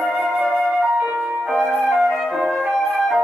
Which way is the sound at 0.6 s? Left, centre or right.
Right.